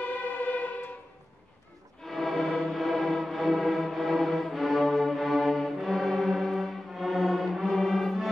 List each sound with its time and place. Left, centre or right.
0.0 s music: left
2.0 s music: centre